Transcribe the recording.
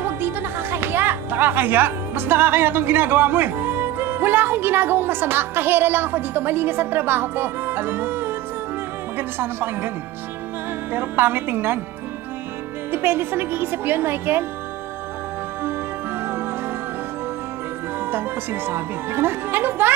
Huwag dito, nakakahiya. Nakakahiya? Mas nakakahiya itong ginagawa mo eh. Wala akong ginagawang masama. Kahera lang ako dito. Malinis ang trabaho ko. Alam mo, maganda sanang pakinggan eh. Pero pangit tingnan. Depende sa nag-iisip yun, Michael. Ang dami pa sinasabi. Hindi ka na. Ano ba?